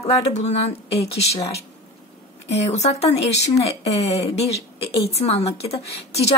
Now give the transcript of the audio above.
Uzaklarda bulunan kişiler uzaktan erişimle bir eğitim almak ya da ticaret.